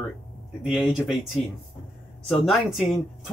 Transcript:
The age of 18. So 19,